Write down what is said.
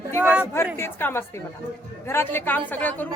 दिवसभर तेच काम असते मला. घरातले काम सगळं करून.